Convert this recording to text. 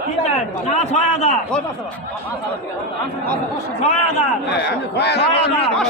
না, 6000, 6000, 6000।